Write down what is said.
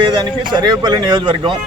దానికి సర్వేపల్లి నియోజకవర్గం.